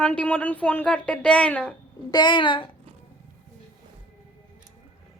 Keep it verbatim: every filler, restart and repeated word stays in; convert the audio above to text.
শান্তি মতন ফোন ঘাঁটতে দেয় না, দেয় না।